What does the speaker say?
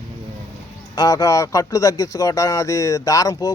కట్లు తగ్గించుకోవటం, అది దారం.